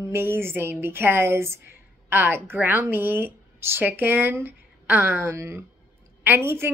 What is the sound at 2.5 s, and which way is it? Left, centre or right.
A woman's voice, right.